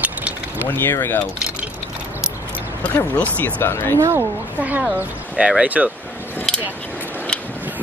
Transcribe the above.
1 year ago. Look how rusty it's gotten, right? I know, what the hell? Yeah, Rachel. Yeah.